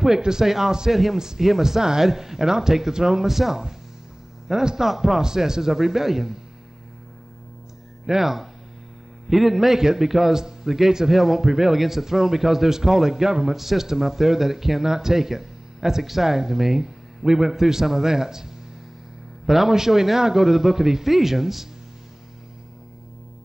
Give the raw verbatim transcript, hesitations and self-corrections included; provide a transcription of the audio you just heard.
Quick to say, I'll set him, him aside and I'll take the throne myself. Now that's thought processes of rebellion. Now, he didn't make it because the gates of hell won't prevail against the throne, because there's called a government system up there that it cannot take it. That's exciting to me. We went through some of that. But I'm gonna show you now, go to the book of Ephesians.